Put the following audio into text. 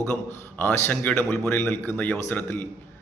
ലോകം ആശങ്കയുടെ മുൾമുനയിൽ നിൽക്കുന്ന ഈ അവസരത്തിൽ.